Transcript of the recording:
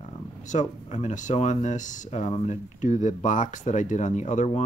So I'm going to sew on this. I'm going to do the box that I did on the other one.